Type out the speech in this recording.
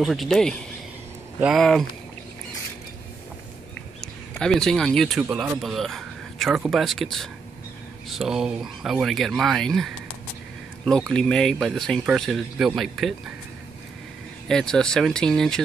For today, I've been seeing on YouTube a lot about the charcoal baskets, so I want to get mine locally made by the same person that built my pit. It's 17 inches.